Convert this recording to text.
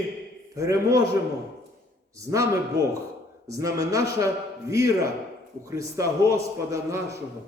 Переможемо! З нами Бог, з нами наша віра у Христа Господа нашого.